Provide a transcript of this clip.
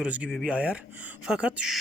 gibi bir ayar. Fakat